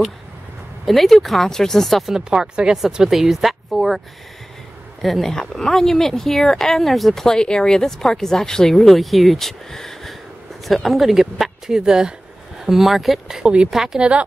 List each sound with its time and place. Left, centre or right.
0.8 s speech: centre
5.0 s speech: centre
13.4 s speech: centre
13.7 s a woman's voice: centre